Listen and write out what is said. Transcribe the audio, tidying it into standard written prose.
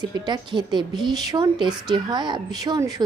রেসিপিটা খেতে ভীষণ টেস্টি হয় আর ভীষণ।